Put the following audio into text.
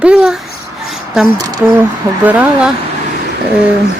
Там пообирала.